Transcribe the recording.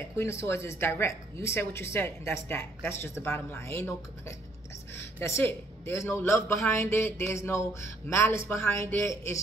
Queen of Swords is direct. You said what you said, and that's that. That's just the bottom line. Ain't no, that's it. There's no love behind it. There's no malice behind it. It's